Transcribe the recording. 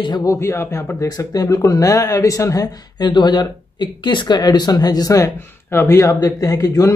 है वो भी आप यहाँ पर देख सकते हैं। बिल्कुल नया एडिशन है, 2021 का एडिशन है, जिसमें अभी आप देखते हैं कि जून।